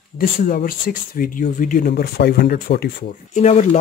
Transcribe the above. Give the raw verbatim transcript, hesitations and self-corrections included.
This is our sixth video, video number five hundred forty-four. In our